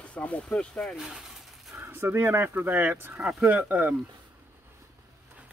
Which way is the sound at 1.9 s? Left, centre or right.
Right.